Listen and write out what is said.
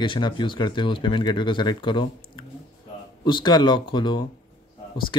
आप यूज़ करते हो उस पेमेंट गेटवे को सेलेक्ट करो, उसका लॉक खोलो, उसके।